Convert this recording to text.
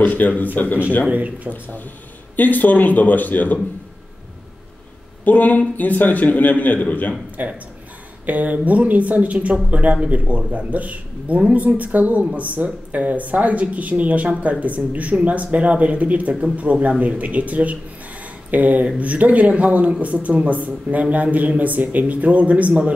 Hoş geldiniz Serkan Hocam. Teşekkür ederim. Çok sağ olun. İlk sorumuzla başlayalım. Burunun insan için önemi nedir hocam? Evet. Burun insan için çok önemli bir organdır. Burnumuzun tıkalı olması sadece kişinin yaşam kalitesini düşürmez, beraberinde bir takım problemleri de getirir. Vücuda giren havanın ısıtılması, nemlendirilmesi ve mikroorganizmaların